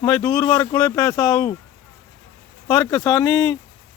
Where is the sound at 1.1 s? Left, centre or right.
Centre.